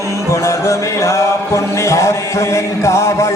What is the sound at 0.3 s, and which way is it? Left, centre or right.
Music, left.